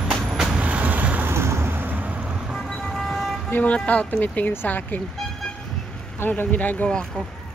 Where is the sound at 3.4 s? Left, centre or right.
Left.